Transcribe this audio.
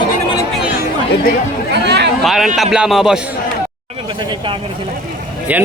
Parang tabla, mga boss. Yan.